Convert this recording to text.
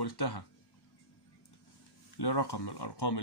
حولتها لرقم من الأرقام.